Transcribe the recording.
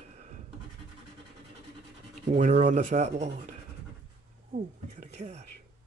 Winner on the fat wallet. Ooh, we got a cash.